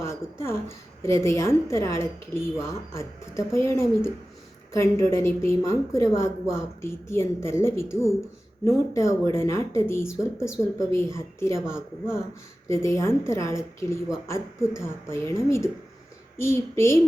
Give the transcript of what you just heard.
ಆಗುತ್ತಾ ಹೃದಯಾಂತರಾಳಕ್ಕಿಳಿಯುವ ಅದ್ಭುತ ಪಯಣವಿದು. ಕಂಡೊಡನೆ ಪ್ರೇಮಾಂಕುರವಾಗುವ ಪ್ರೀತಿಯಂತಲ್ಲವಿದು. ನೋಟ ಒಡನಾಟದಿ ಸ್ವಲ್ಪ ಸ್ವಲ್ಪವೇ ಹತ್ತಿರವಾಗುವ ಹೃದಯಾಂತರಾಳಕ್ಕಿಳಿಯುವ ಅದ್ಭುತ ಪಯಣವಿದು. ಈ ಪ್ರೇಮ.